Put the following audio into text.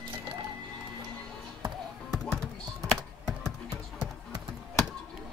Why do we snack? Because we have nothing better to do?